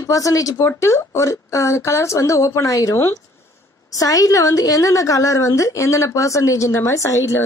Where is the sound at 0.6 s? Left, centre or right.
Left.